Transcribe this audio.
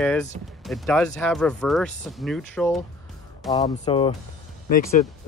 It does have reverse neutral, so makes it